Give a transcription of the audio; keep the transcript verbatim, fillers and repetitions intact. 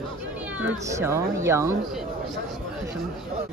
这是墙、羊，这什么？